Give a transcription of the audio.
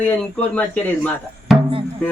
కానీ ఇంకోటి మంచిగా లేదు మాట.